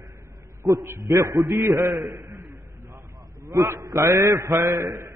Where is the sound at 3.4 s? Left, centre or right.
Right.